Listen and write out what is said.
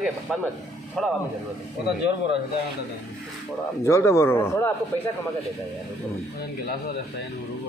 बाद में थोड़ा बाद में जरूरत है। ওটা জল বড়, এটা। জলটা বড়। थोड़ा आपको पैसा कमा के देता है यार। গ্লাসর।